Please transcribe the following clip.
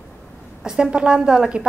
Estem parlant de l'equipatge.